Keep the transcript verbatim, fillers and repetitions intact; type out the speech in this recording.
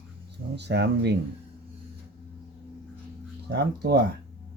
สองสามวิ่ง สามตัว